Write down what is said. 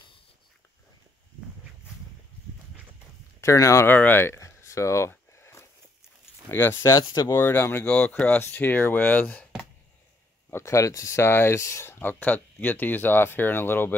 Turn out all right. So I guess that's the board I'm going to go across here with. I'll cut it to size. I'll get these off here in a little bit.